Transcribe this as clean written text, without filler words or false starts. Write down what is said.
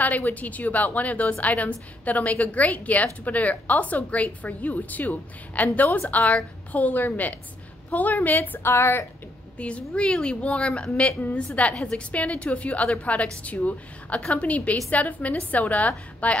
Thought I would teach you about one of those items that'll make a great gift, but are also great for you too. And those are Polarmitts. Polarmitts are these really warm mittens that has expanded to a few other products too. A company based out of Minnesota by